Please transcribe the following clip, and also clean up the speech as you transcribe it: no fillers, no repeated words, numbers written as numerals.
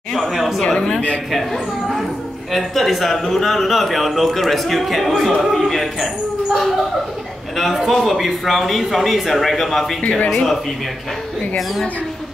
Short hair, also a female cat. And third is a Luna. Luna will be our local rescue cat, also a female cat. And the fourth will be Frowny. Frowny is a ragamuffin cat, also a female cat. Are you getting this?